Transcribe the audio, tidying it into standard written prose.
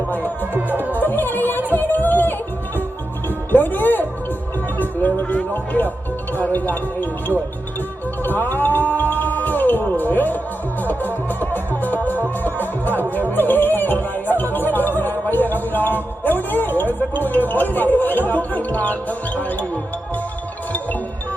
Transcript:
เจ้าพี่อารยาช่วยด้วย เดี๋ยวนี้ เรวดีร้องเรียกอารยันให้ช่วย อ้าวเฮ้ย ข้าเทวีอะไรครับชมการแสดงไปเรื่อยครับพี่น้อง เดี๋ยวนี้ เดี๋ยวสักครู่เดียวพบกับผู้นำทีมงานทั้งชายและหญิง